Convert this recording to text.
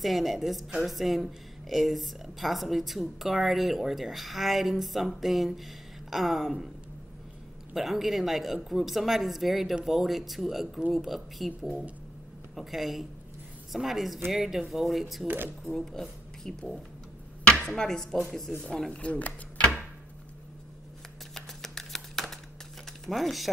Saying that this person is possibly too guarded or they're hiding something. But I'm getting like a group. Somebody's very devoted to a group of people. Okay. Somebody's very devoted to a group of people. Somebody's focus is on a group. Why is